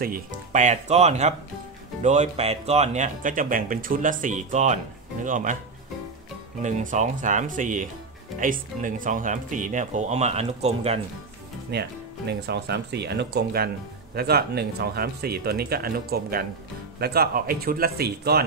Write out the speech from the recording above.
4 8 ก้อนครับ โดย 8 ก้อนเนี้ยก็จะแบ่งเป็นชุดละ 4 ก้อนนึกออกไหม1 2 3 4ไอ้1 2 3 4เนี่ยผมเอามาอนุกรมกัน เนี่ย1 2 3 4 อนุกรมกัน แล้วก็ 1 2 3 4 ตัวนี้ก็อนุกรมกัน แล้วก็เอาไอ้ชุดละ 4 ก้อน